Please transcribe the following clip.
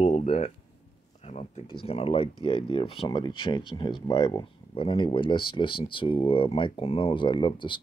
That I don't think he's going to like the idea of somebody changing his Bible. But anyway, let's listen to Michael Knowles. I love this.